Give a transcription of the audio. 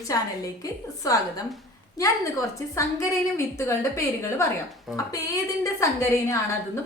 ചാനലിലേക്ക് സ്വാഗതം. ഞാൻ ഇന്ന് കുറച്ച് സങ്കരയിനം വിത്തുകളുടെ പേരുകൾ പറയാം. അപ്പൊ ഏതിന്റെ സങ്കരയിനാണ് അതെന്ന്